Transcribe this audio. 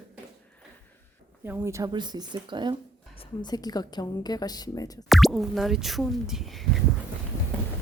야옹이 잡을 수 있을까요? 삼색이가 경계가 심해져서. 날이 추운디.